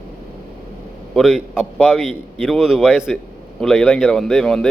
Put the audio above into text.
ஒரு அப்பாவி 20 வயசு உள்ள இளைஞரை வந்து இவன் வந்து.